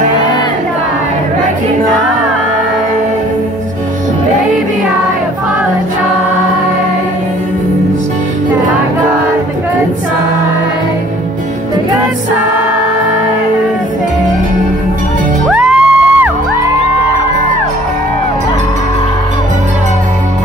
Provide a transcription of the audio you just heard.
And I recognize, baby, I apologize that I got the good side of things.